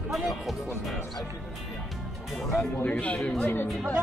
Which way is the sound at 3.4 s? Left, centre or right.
Left.